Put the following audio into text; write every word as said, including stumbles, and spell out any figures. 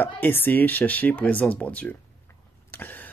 Eseye chèche prezans Bondye.